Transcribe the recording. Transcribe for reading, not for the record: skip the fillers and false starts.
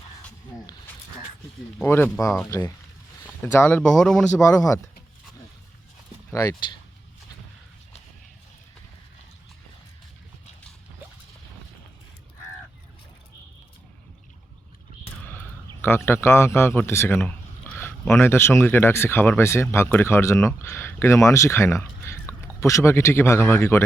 ওরে বাপ রে, জালের বহরও মনে হচ্ছে 12 হাত। রাইট। কাকটা কা কা করতেছে কেন? মনে হয় তার সঙ্গীকে ডাকছে, খাবার পাইছে ভাগ করে খাওয়ার জন্য। কিন্তু মানুষই খায় না, পশু পাখি ঠিকই ভাগাভাগি করে।